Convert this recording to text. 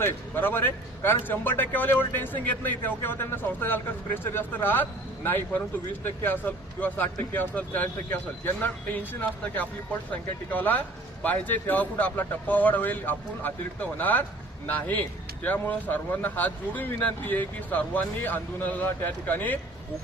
बरोबर आहे, कारण 100 टक्केवाले एवढं टेन्शन घेत नाही तेव्हा किंवा त्यांना संस्था चालकाचं प्रेशर जास्त राहत नाही. परंतु 20% असेल किंवा 60% असेल, 40% असेल, ज्यांना टेन्शन असतं की आपली पट संख्या टिकावला पाहिजे, तेव्हा कुठं आपला टप्पा वाढ होईल, आपण अतिरिक्त होणार नाही. त्यामुळं सर्वांना हात जोडून विनंती आहे की सर्वांनी आंदोलनाला त्या ठिकाणी.